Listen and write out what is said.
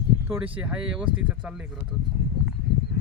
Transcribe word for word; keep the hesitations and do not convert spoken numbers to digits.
थोडीशी हाय व्यवस्थित चालली ग्रोथ.